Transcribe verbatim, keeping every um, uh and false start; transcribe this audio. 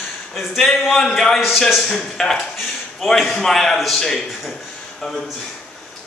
It's day one, guys, chest and back. Boy, am I out of shape. I'm a